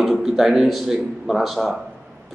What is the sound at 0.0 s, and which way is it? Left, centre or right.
A man's voice, centre.